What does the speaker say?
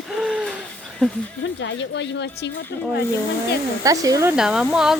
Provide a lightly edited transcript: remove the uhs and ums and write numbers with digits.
Lub nrad yus ua yus tsis muaj rooj vag, tsis muaj ncej. Tab sis lub nrad mas muaj ob